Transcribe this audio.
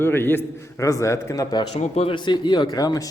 Є розетки на першому поверсі і окремо.